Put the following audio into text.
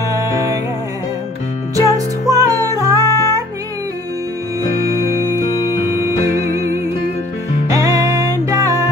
Am, just what I need. And I